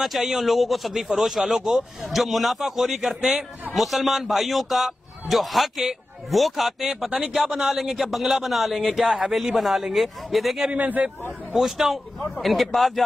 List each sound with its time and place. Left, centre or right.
0.0 s speech: centre
10.7 s a man's voice: right
11.5 s a man's voice: centre